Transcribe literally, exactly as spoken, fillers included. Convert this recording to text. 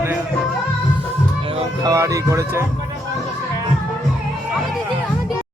এবং খাবারই করেছে।